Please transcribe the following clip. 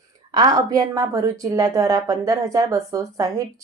આ અભિયાનમાં ભરૂચ જિલ્લા દ્વારા 15,260.